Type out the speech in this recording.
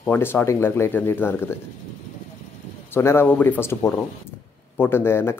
வண்டி ஸ்டார்டிங்கில் இருக்க லைட் எரிஞ்சிட்டு தான் இருக்குது. ஸோ நேராக ஓபிடி ஃபஸ்ட்டு போடுறோம். போட்டு இந்த என்ன